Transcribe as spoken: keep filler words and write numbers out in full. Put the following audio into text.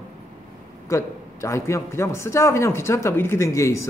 그러니까 아 그냥 그냥 쓰자, 그냥 귀찮다, 뭐 이렇게 된 게 있어.